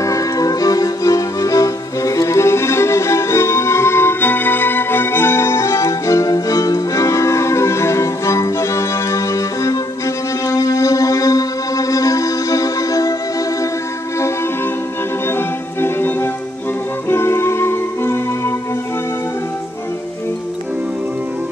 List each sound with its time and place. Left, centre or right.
0.0 s music: left
15.2 s music: left